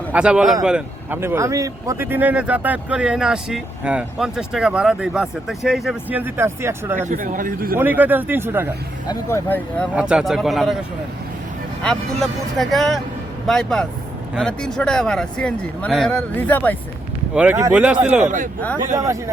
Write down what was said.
আচ্ছা বলেন বলেন, আপনি বলেন। আমি প্রতিদিন এনে যাতায়াত করি, এনে আসি, 50 টাকা ভাড়া দেই বাসে, তো সেই হিসাবে সিএনজি তে আসছি 100 টাকা দিচ্ছি, উনি কইতেছে 300 টাকা। আমি কই ভাই, আচ্ছা, কোন আপনি? শুনেন। আবদুল্লাহপুর থেকে বাইপাস মানে 300 টাকা ভাড়া সিএনজি, মানে এরা রিজার্ভ পাইছে। ওরা কি বলে আসছিল? রিজার্ভ আসি।